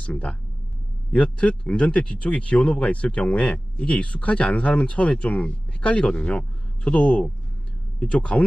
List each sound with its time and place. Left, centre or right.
0.0 s speech: left